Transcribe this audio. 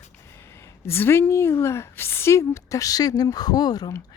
Дзвеніла всім пташиним хором.